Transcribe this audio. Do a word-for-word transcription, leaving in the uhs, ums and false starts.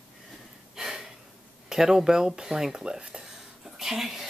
Kettlebell plank lift. Okay.